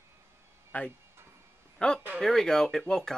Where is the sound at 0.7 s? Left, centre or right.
Left.